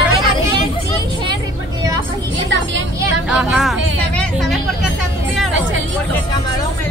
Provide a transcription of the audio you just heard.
Sí, Henry, porque lleva fajita. Y también. Ajá. ¿Sabes por qué se atuvieron? Porque el camarón me